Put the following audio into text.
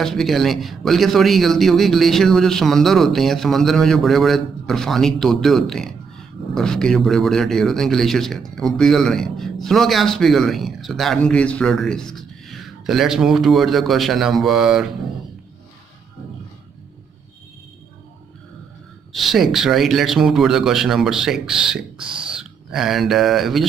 भी कह लें, बल्कि सॉरी गलती हो गई, ग्लेशियर वो जो समंदर होते हैं, समंदर में जो बड़े बड़े बर्फानी तोदे होते हैं, बर्फ़ के जो बड़े बड़े ढेर होते हैं, ग्लेशियर्स कहते हैं, वो पिघल रहे हैं, स्नो कैप्स पिघल रही हैं। So that increase flood risk. So let's move towards the question number 6, right? Let's move towards the question number 6. And if we just